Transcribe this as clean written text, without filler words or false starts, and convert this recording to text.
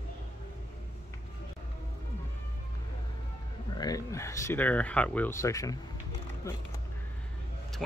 All right, see their Hot Wheels section.